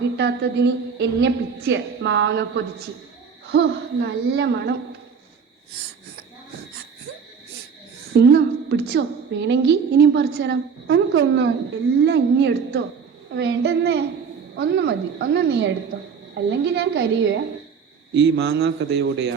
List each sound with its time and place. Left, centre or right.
0.2 s a woman's voice: right
8.1 s a woman's voice: right